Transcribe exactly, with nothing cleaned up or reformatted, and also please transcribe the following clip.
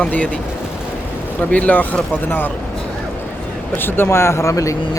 തീയതി റബീഉൽ ആഖിർ പതിനാറ്. പരിശുദ്ധമായ ഹറമിൽ ഇങ്ങനെ.